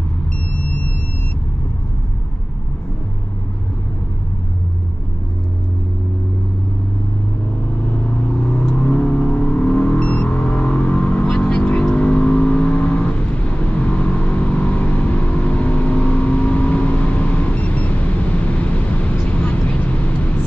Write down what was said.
100. 200.